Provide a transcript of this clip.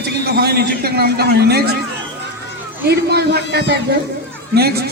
কিন্তু হয়নি, ঠিকঠাক নামটা হয়নি। নেক্সট। নির্মল ভট্টাচার্য। নেক্সট।